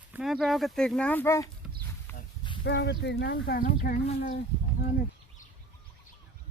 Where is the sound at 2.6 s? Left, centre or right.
Left.